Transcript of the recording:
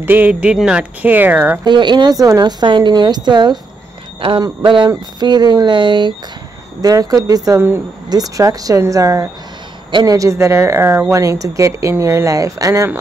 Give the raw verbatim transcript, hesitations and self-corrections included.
They did not care. You're in a zone of finding yourself, um, but I'm feeling like there could be some distractions or energies that are, are wanting to get in your life. And I'm